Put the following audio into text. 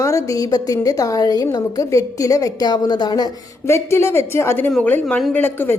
6 ദീപത്തിന്റെ താഴെയും നമുക്ക് വെറ്റില വെക്കാവുന്നതാണ്. വെറ്റില വെച്ച് അതിനു മുകളിൽ മൺവിളക്ക്.